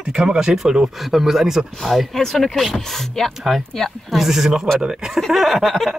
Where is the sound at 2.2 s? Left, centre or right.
Centre.